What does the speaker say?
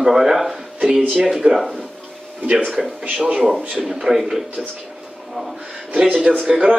Говоря, третья игра детская. Обещал же вам сегодня про игры детские. Третья детская игра.